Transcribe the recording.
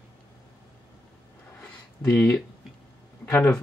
The kind of